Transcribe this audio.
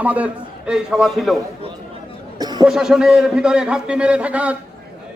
আমাদের এই সভা ছিল। প্রশাসনের ভিতরে ঘাপটি মেরে থাকা।